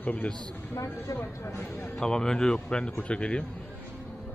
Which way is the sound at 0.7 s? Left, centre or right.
Left.